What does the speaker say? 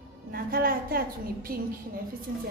Na color ya tatu ni pink, na efficiency.